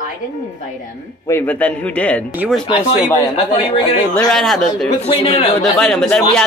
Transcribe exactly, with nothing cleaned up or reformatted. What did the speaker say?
I didn't invite him. Wait, but then who did? You were supposed to invite him. I thought you were gonna. Lorette had the. But wait, no, no, no. Invite him, but then we had.